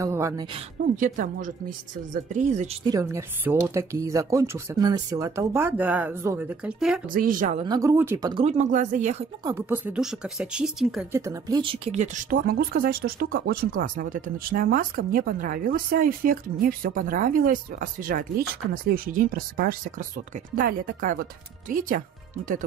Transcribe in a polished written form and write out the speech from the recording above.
В ванной. Ну, где-то, может, месяца за 3, за 4 он у меня все-таки закончился. Наносила от лба до зоны декольте, заезжала на грудь и под грудь могла заехать. Ну, как бы после душика вся чистенькая, где-то на плечике, где-то что. Могу сказать, что штука очень классная. Вот эта ночная маска, мне понравился эффект, мне все понравилось. Освежает личико, на следующий день просыпаешься красоткой. Далее такая вот, видите, вот эта.